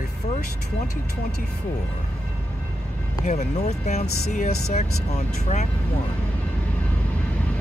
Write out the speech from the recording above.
1st, 2024. We have a northbound CSX on track 1.